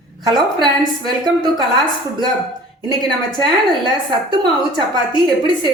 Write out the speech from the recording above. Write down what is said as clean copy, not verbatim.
Hello friends, welcome to Kala's food hub. இன்றைக்கி நம்ம சேனலில் சத்து மாவு சப்பாத்தி எப்படி